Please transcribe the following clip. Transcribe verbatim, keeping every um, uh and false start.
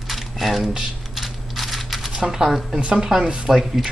And sometimes, and sometimes like if you